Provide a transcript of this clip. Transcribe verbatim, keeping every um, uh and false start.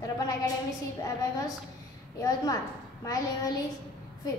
Darpan Academy C Abacus, Yavatmal. My level is fifth.